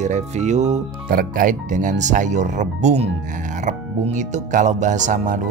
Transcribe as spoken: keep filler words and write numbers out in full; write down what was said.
Review terkait dengan sayur rebung. Nah, rebung itu kalau bahasa Madura.